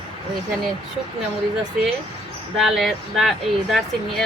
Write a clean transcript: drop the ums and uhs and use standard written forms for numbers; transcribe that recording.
ওইখানে শুকনা মরিচ আছে, ডালে এই দারচিনি।